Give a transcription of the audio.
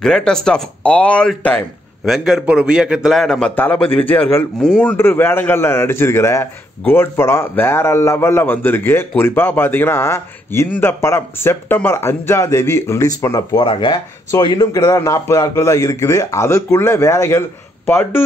Greatest of all time Venkat Prabhu இயக்கத்தில் நம்ம தளபதி விஜய் அவர்கள் 3 வேடங்களில் நடிச்சிருக்கிற கோட் படம் வேற லெவலில் வந்திருக்கு. குறிப்பாக பார்த்தீங்கன்னா இந்த படம் செப்டம்பர் 5ஆம் தேதி ரிலீஸ் பண்ண போகிறாங்க. ஸோ இன்னும் கிட்டத்தட்ட 40 நாட்கள் தான் இருக்குது. அதுக்குள்ள வேலைகள் படு.